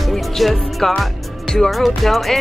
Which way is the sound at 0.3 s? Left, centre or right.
Centre.